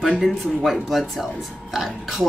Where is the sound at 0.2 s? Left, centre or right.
Centre.